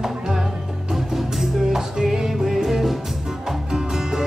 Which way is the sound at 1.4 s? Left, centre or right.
Centre.